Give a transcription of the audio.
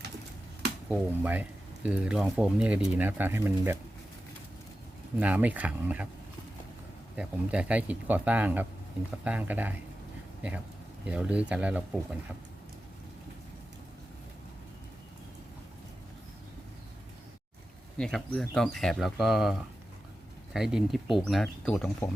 โฟมไว้ คือรองโฟมนี่ก็ดีนะทำให้มันแบบ น้ำไม่ขังนะครับ แต่ผมจะใช้หินก่อสร้างครับ หินก่อสร้างก็ได้ นี่ครับ เดี๋ยวรื้อกันแล้วเราปลูกกันครับ นี่ครับเอื้อนต้อมแอบแล้วก็ ใช้ดินที่ปลูกนะสูตรของผม